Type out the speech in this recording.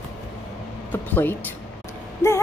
The plate.